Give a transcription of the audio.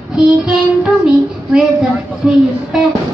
He came to me with a sweet step.